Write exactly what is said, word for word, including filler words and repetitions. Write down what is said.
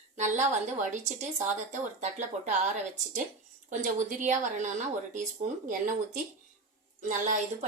நல்லா வந்து வடிச்சிட்டு சாதத்தை ஒரு தட்டில் போட்டு ஆற வச்சுட்டு கொஞ்சம் உதிரியாக வரணும்னா ஒரு டீஸ்பூன் எண்ணெய் ஊற்றி நல்லா இது.